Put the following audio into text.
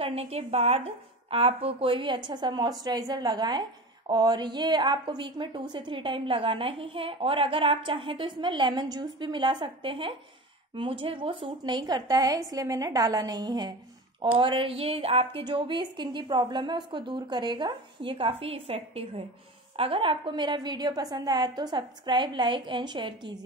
करने के बाद आप कोई भी अच्छा सा मॉइस्चराइज़र लगाएं और ये आपको वीक में 2 से 3 टाइम लगाना ही है। और अगर आप चाहें तो इसमें लेमन जूस भी मिला सकते हैं, मुझे वो सूट नहीं करता है इसलिए मैंने डाला नहीं है। और ये आपके जो भी स्किन की प्रॉब्लम है उसको दूर करेगा, ये काफ़ी इफ़ेक्टिव है। अगर आपको मेरा वीडियो पसंद आया तो subscribe, like and share कीजिए।